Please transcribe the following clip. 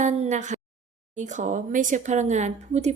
ๆนะคะ นี้ขอไม่เช็คพลังงานผู้ที่